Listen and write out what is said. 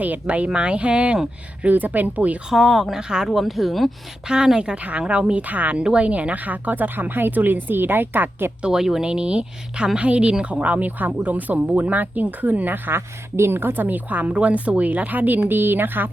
ษใบไม้แห้ง หรือจะเป็นปุ๋ยคอกนะคะ รวมถึงถ้าในกระถางเรามีถ่านด้วยเนี่ยนะคะ ก็จะทำให้จุลินทรีย์ได้กักเก็บตัวอยู่ในนี้ทำให้ดินของเรามีความอุดมสมบูรณ์มากยิ่งขึ้นนะคะ ดินก็จะมีความร่วนซุย และถ้าดินดีนะคะ